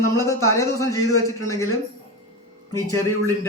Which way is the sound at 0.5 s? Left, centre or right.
Centre.